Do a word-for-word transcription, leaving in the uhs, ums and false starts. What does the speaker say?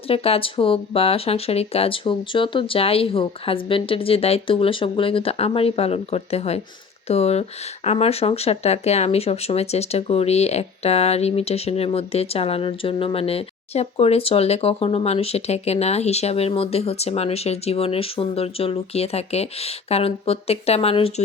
কাজ হোক বা সাংসারিক কাজ হোক, যত যাই হোক, হাজব্যান্ডের যে দায়িত্বগুলো সবগুলো কিন্তু আমারই পালন করতে হয়। তো আমার সংসারটাকে আমি সবসময় চেষ্টা করি একটা লিমিটেশনের মধ্যে চালানোর জন্য। মানে হিসাব করে চললে কখনো মানুষে ঠেকে না। হিসাবের মধ্যে হচ্ছে মানুষের জীবনের সৌন্দর্য লুকিয়ে থাকে। কারণ প্রত্যেকটা মানুষ।